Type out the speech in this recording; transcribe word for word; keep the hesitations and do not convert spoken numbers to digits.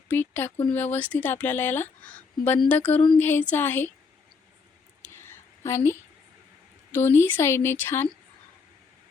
पीठ टाकून व्यवस्थित आपल्याला याला बंद करून घ्यायचं आहे आणि दोन्ही साईडने छान.